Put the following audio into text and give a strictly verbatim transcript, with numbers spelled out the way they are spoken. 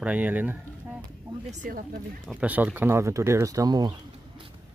Prainha ali, né? É, vamos descer lá pra ver. O pessoal do canal Aventureiros, estamos.